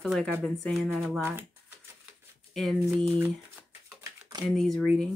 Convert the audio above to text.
Feel like I've been saying that a lot in these readings.